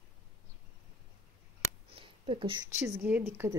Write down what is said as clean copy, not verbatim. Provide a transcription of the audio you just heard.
Bakın şu çizgiye dikkat